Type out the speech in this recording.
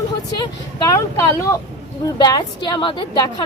হচ্ছে কারণ কালো ব্যাজটি আমাদের দেখানো।